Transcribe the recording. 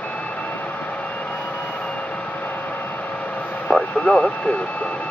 Ej, to bylo hezké docela.